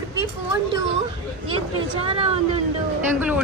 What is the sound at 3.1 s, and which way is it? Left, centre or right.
Speech, centre.